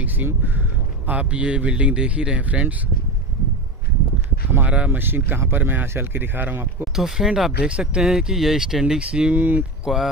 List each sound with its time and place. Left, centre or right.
0.0 s speech: right
4.6 s speech: right
4.9 s speech: right
6.8 s speech: centre
9.3 s speech: right